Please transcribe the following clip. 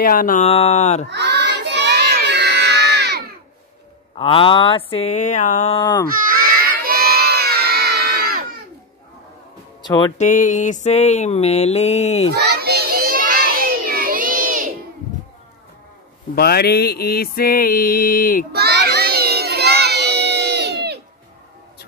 अनार। आ से आम। छोटी ई से इमली। बड़ी ई से ईख।